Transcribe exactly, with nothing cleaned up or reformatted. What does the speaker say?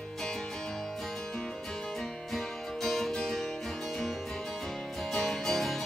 (no speech)